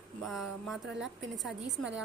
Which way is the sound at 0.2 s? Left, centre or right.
Centre.